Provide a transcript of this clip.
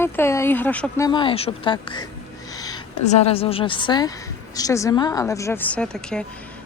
Знаєте, іграшок немає, щоб так. Зараз вже все. Ще зима, але вже все таке.